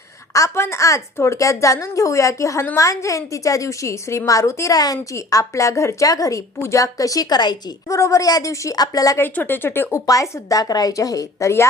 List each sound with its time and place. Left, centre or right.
0.3 s a woman's voice: left
7.9 s a woman's voice: left
9.3 s speech: left
10.1 s a woman's voice: left